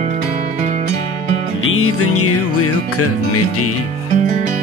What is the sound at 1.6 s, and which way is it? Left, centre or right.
Music, left.